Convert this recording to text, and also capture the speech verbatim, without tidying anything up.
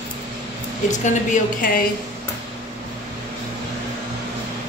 It's gonna be okay.